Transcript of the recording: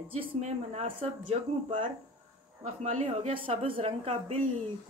जिसमें मुनासिब जगहों पर मखमली हो गया सब्ज़ रंग का बिल्कुल।